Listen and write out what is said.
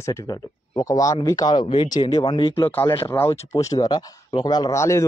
Certificate. ఒక 1 week wait చేయండి. 1 వీక్లో కాల్ లెటర్ రావచ్చు పోస్ట్ ద్వారా. ఒకవేళ రాలేదు.